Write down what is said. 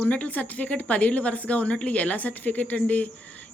ఉన్నట్లు సర్టిఫికేట్ 10 ఏళ్ళు వరుసగా ఉన్నట్లు ఎలా సర్టిఫికేట్ అండి?